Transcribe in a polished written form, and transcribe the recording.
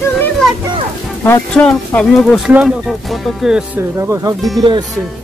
আচ্ছা আমিও বসলাম। দেখো কত কে এসছে, দেখো সব দিদিরা এসছে।